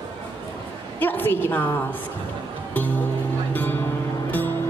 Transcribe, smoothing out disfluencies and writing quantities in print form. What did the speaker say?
では次いきます。